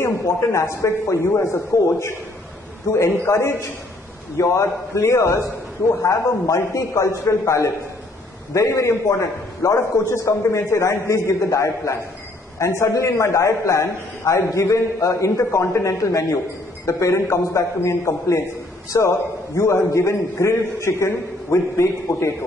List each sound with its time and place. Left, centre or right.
0.0 s a man's voice: left
4.4 s a man's voice: left
9.8 s a man's voice: left